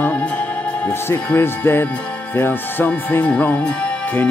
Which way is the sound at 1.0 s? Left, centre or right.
Left.